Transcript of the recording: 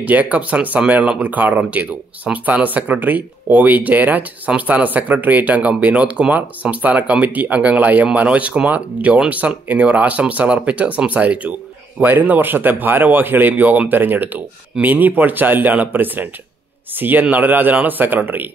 Jacobson സമ്മേളനം ഉദ്ഘാടനം ചെയ്തു. സംസ്ഥാന secretary OV Jayaraj, സംസ്ഥാന സെക്രട്ടേറിയറ്റ് അംഗം വിനോദ് കുമാർ, സംസ്ഥാന കമ്മിറ്റി അംഗങ്ങളായ M Manoj Kumar, Johnson എന്നിവർ ആശംസകൾ അർപ്പിച്ച് സംസാരിച്ചു. വരുന്ന വർഷത്തെ ഭാരവാഹികളെയും യോഗം തെരഞ്ഞെടുത്തു. Mini Paul ചാലിലാണ് president, CN നടരാജനാണ് secretary.